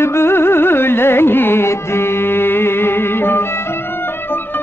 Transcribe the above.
Bülbül elidir.